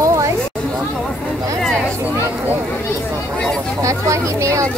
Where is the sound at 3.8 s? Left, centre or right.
Right.